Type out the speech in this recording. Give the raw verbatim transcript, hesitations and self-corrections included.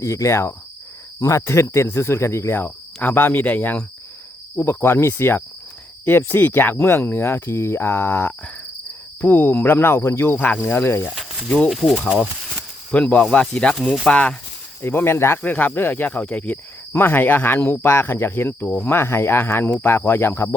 อีกแล้ว มาตื่นเต้นสุดๆกันอีกแล้วอาบ้ามีได้ยัง อุปกรณ์มีเสียก เอฟซีจากเมืองเหนือที่อ่า ผู้ลำเนาเพิ่นอยู่ภาคเหนือเลยอ่ะอยู่ภูเขา เพิ่นบอกว่าสิดักหมูป่าไอ้บ่แม่นดักเด้อครับเด้ออย่าเข้าใจผิด มาให้อาหารหมูป่าคันอยากเห็นตัวมาให้อาหารหมูป่าขอย้ำครับ